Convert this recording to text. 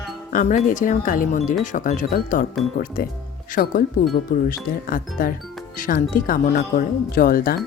আমরা গেছিলাম কালী মন্দিরে সকাল সকাল তর্পণ করতে। সকল পূর্বপুরুষদের আত্মার শান্তি কামনা করে জলদান।